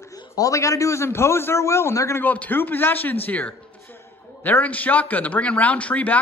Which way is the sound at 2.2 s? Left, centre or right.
Left.